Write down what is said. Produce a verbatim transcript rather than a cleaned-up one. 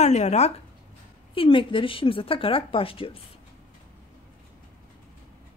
Ayarlayarak ilmekleri şişimize takarak başlıyoruz.